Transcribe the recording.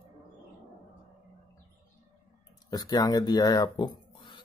इसके आगे दिया है आपको।